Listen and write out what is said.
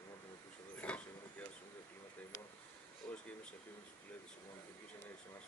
ημών, τοις οποίοις εδώσαμε σήμερον, και άφησον ημίν τα οφειλήματα ημών, ὡς καὶ ημεῖς ἀφίημεν τοῖς οφειλέταις ημών, καὶ μη εισαγάγεις ημάς.